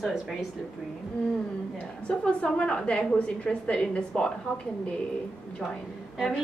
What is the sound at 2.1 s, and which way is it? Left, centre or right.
A woman's voice, left.